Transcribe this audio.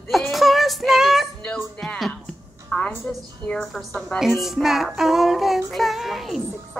Of course not. No now. I'm just here for somebody. It's not all that fine.